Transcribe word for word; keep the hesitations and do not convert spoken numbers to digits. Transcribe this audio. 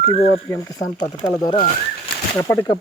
Sukhibhava, PM Kisan పథకాల ద్వారా ఎప్పటికప్పుడు.